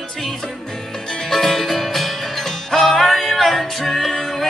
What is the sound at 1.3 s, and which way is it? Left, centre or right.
Music, centre.